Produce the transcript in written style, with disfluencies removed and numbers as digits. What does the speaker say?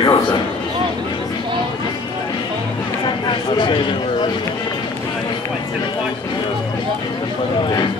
I'd say they were.